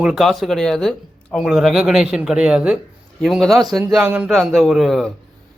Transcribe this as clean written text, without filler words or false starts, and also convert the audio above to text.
அவங்களுக்கு காசு கிடையாது, அவங்களுக்கு ரெகக்னேஷன் கிடையாது. இவங்க தான் செஞ்சாங்கன்ற அந்த ஒரு.